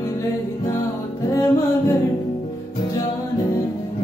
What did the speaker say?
मिले ही ना होते मगर जाने।